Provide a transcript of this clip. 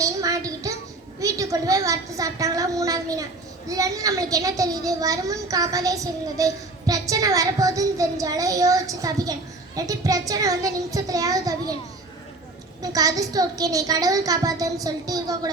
மீன் மாட்டிக்கிட்டு வீட்டுக்கு கொண்டு போய் வறுத்து சாப்பிட்டாங்களா மூணாவது மீனை. இதுலேருந்து நம்மளுக்கு என்ன தெரியுது? வருமுன் காப்பதே சிறந்தது. பிரச்சனை வரப்போகுதுன்னு தெரிஞ்சாலே யோசிச்சு தப்பிக்கணும். இல்லாட்டி பிரச்சனை வந்து நிமிஷத்துலையாவது தப்பிக்கணும். எனக்கு அதிர்ஷ்டம் இருக்கு, என்னை கடவுள் காப்பாத்துன்னு சொல்லிட்டு இருக்கக்கூடாது.